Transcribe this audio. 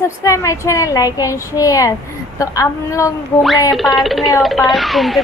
Subscribe my channel, like and share. तो अब हम लोग घूम रहे हैं पार्क में और पार्क घूमते।